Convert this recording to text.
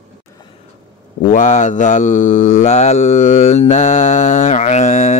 Wa dhallalna.